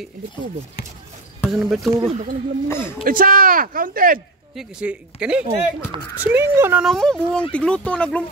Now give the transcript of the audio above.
Number 2 ba? Asa number 2 ba? Baka naglamon. It's counted. Si kani? Silingan na mo buwang tigluto naglum.